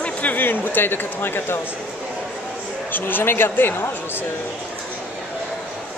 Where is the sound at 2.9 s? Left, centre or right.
Left.